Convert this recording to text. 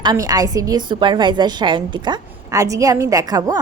আমি ICDS supervisor Sayantika. আজকে আমি দেখাবো।